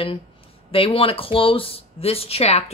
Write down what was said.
They want to close this chapter.